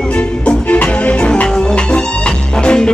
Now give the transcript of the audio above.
Right now.